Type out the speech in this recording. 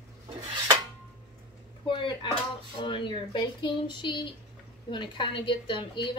Pour it out on your baking sheet. You want to kind of get them even.